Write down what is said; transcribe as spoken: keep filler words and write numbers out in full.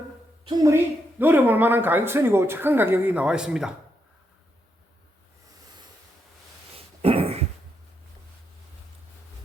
충분히 노려볼 만한 가격선이고 착한 가격이 나와 있습니다.